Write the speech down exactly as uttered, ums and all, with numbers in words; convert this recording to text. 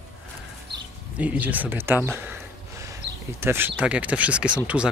I idzie sobie tam. I te, tak jak te wszystkie są tu.